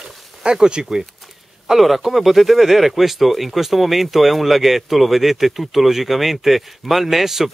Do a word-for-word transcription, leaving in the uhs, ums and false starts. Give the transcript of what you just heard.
Eccoci qui. Allora, come potete vedere, questo in questo momento è un laghetto, lo vedete tutto logicamente malmesso.